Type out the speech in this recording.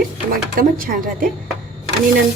तर मग एकदमच छान राहते. आणि नंतर.